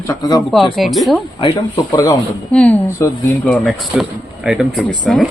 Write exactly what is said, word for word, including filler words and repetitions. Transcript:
చక్కగా బుక్ చేసుకోండి. Pockets. Item super గా ఉంటుంది. సో దీంట్లో నెక్స్ట్ ఐటమ్ చూపిస్తాను.